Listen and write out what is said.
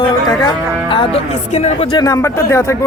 কাকা, তো স্ক্রিনের উপর যে নাম্বারটা দেওয়া থাকবে।